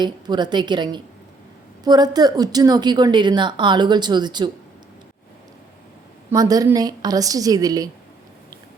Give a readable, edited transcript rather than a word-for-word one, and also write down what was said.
പുറത്തേക്കിറങ്ങി. പുറത്ത് ഉറ്റുനോക്കിക്കൊണ്ടിരുന്ന ആളുകൾ ചോദിച്ചു, മദറിനെ അറസ്റ്റ് ചെയ്തില്ലേ?